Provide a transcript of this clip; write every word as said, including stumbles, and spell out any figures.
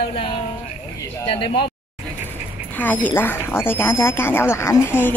人哋摸。太熱啦，我哋揀咗一間有冷氣嘅。